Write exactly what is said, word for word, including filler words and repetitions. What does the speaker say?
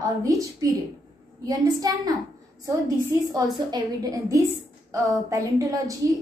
Or which period. You understand now? So this is also evident. This uh, paleontology.